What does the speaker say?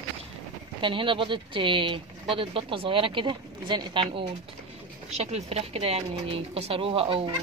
كان هنا بيضة بطه صغيرة كده زنقت عنقود، شكل الفراخ كده يعني كسروها أو.